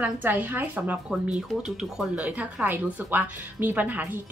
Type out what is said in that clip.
ลังใจให้สำหรับคนมีคู่ทุกๆคนเลย ถ้าใครรู้สึกว่ามีปัญหาที่